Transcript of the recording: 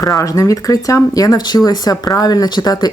Справжнім відкриттям. Я навчилася правильно читати.